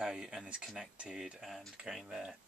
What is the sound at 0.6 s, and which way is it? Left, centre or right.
Stir, centre.